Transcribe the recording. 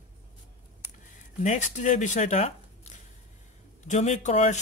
Next যে বিষয়টা, জমি ক্রয়।